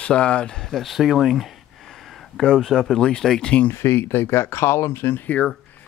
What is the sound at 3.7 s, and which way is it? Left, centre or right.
Speech, left.